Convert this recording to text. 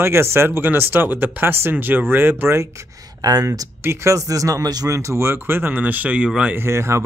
Like I said, we're going to start with the passenger rear brake, and because there's not much room to work with, I'm going to show you right here how